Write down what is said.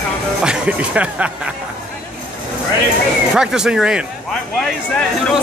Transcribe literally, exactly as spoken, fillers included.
Practice on your aunt. Why, why is that?